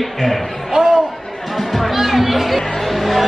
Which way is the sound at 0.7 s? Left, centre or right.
Right.